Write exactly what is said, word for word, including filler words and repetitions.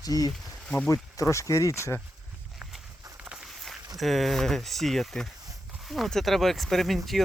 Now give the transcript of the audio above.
Її, мабуть, трошки рідше е, сіяти. Ну, це треба експериментувати.